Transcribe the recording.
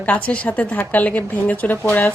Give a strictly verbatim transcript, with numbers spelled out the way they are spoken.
গাছের সাথে ধাক্কা লেগে ভেঙে চুরে পড়ে আছে।